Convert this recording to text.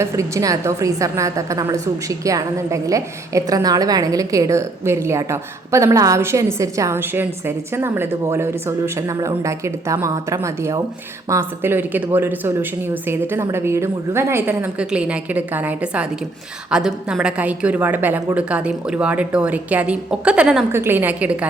ഫ്രിഡ്ജിനകത്തോ ഫ്രീസറിനകത്തൊക്കെ നമ്മൾ സൂക്ഷിക്കുകയാണെന്നുണ്ടെങ്കിൽ എത്ര നാൾ വേണമെങ്കിലും കേട് വരില്ല കേട്ടോ. അപ്പോൾ നമ്മൾ ആവശ്യമനുസരിച്ച് നമ്മളിതുപോലെ ഒരു സൊല്യൂഷൻ നമ്മൾ ഉണ്ടാക്കിയെടുത്താൽ മാത്രം മതിയാവും. മാസത്തിലൊരിക്കൽ ഇതുപോലെ ഒരു സൊല്യൂഷൻ യൂസ് ചെയ്തിട്ട് നമ്മുടെ വീട് മുഴുവനായി തന്നെ നമുക്ക് ക്ലീനാക്കി എടുക്കാനായിട്ട് സാധിക്കും. അതും നമ്മുടെ കൈക്ക് ഒരുപാട് ബലം കൊടുക്കാതെയും ഒരുപാട് ഇട്ട് ഉരയ്ക്കാതെയും ഒക്കെ തന്നെ നമുക്ക് ക്ലീനാക്കി എടുക്കാൻ.